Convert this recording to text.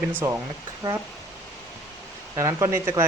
เป็น 2 นะครับ ดังนั้นก้อนนี้จะกลาย